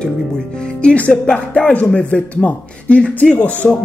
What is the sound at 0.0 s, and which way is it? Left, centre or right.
Speech, centre.